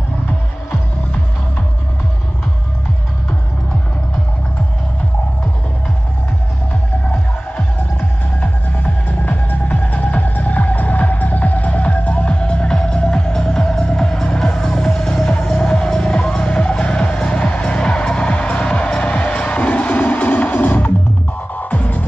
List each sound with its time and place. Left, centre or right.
8.4 s music: left
17.0 s music: left